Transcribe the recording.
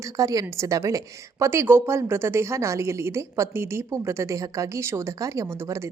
ಕಾರ್ಯ ನಡೆಸಿದ ವೇಳೆ ಪತಿ ಗೋಪಾಲ್ ಮೃತದೇಹ ನಾಲೆಯಲ್ಲಿ ಇದೆ. ಪತ್ನಿ ದೀಪು ಮೃತದೇಹಕ್ಕಾಗಿ ಶೋಧ ಕಾರ್ಯ ಮುಂದುವರೆದಿದೆ.